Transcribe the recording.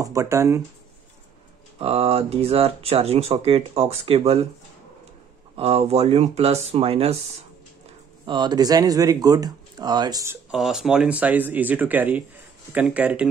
Button, these are charging socket, aux cable, volume plus minus. The design is very good. It's small in size, easy to carry. You can carry it in.